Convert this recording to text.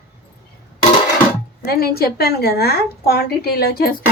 అదే నేను చెప్పాను కదా క్వాంటిటీలో చేసుకుంటే.